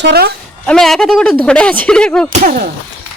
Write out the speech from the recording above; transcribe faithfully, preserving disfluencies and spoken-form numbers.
আমি এক হাতে করে ধরে আছি দেখো।